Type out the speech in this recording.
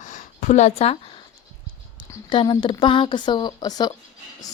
फुलाचा. त्यानंतर पहा कसं असं.